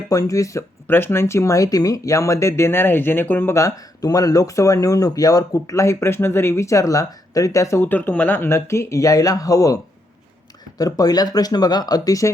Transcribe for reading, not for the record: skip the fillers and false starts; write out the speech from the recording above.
25 प्रश्नांची माहिती मी यामध्ये देणार आहे, जेणेकरून बघा तुम्हाला लोकसभा निवडणूक यावर कुठलाही प्रश्न जरी विचारला तरी त्याचं उत्तर तुम्हाला नक्की यायला हवं. तर पहिलाच प्रश्न बघा, अतिशय.